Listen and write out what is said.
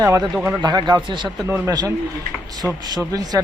আমাদের দোকানে ঢাকা গাউসিয়ার সাথে নূর ম্যানশন শপিং।